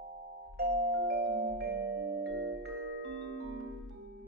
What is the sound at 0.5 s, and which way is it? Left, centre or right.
Music, right.